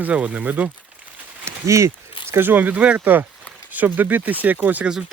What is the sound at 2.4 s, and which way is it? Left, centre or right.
Speech, right.